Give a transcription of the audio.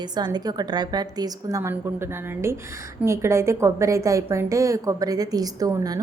So అందుకే ఒక tripod తీసుకుందాం అనుకుంటున్నానండి. ఇక్కడైతే కొబ్బరి అయితే అయిపోయింటే కొబ్బరి అయితే తీస్తూ ఉన్నాను.